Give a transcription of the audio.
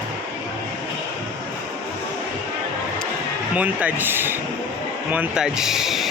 Montage. Montage.